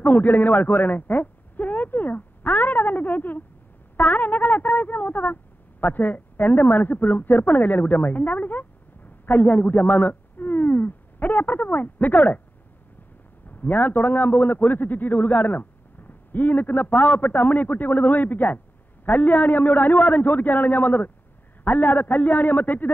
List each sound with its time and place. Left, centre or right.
0.0 s a sound: left
3.9 s speech: left
13.5 s a man's voice: left